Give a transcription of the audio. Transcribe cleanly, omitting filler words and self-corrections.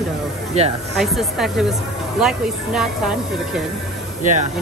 Yes. I suspect it was likely snack time for the kid. Yeah.